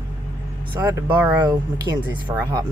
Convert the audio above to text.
So I had to borrow Mackenzie's for a hot